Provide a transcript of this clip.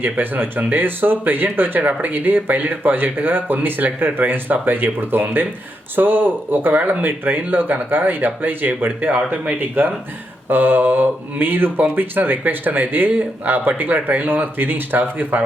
చెప్పేసి వచ్చింది. So present వచ్చేటప్పటికి ఇది పైలట్ ప్రాజెక్ట్గా కొన్ని సెలెక్టెడ్ ట్రైన్స్లో అప్లై చేయబడుతుంది. సో ఒకవేళ మీ ట్రైన్లో కనుక ఇది అప్లై చేయబడితే ఆటోమేటిక్గా మీరు పంపించిన రిక్వెస్ట్ అనేది ఆ పర్టికులర్ ట్రైన్లో ఉన్న క్లీనింగ్ స్టాఫ్కి.